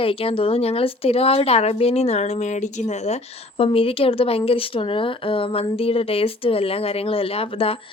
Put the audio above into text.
കഴിക്കാൻ തോന്നും. ഞങ്ങൾ സ്ഥിരമായിട്ട് അറേബ്യനിൽ നിന്നാണ് മേടിക്കുന്നത്. അപ്പം മിരിക്ക് അവിടുത്തെ ഭയങ്കര ഇഷ്ടമാണ്, മന്തിയുടെ ടേസ്റ്റും എല്ലാം കാര്യങ്ങളും എല്ലാം. അപ്പോൾ ദാ.